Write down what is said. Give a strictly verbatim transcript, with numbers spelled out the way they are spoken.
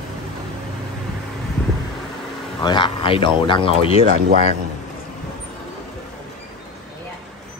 Rồi hai đồ đang ngồi với là anh Quang.